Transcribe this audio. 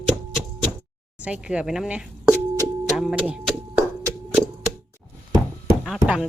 ใส่เกลือไปนำแหน่ ตำบัดนี้ เอาตำ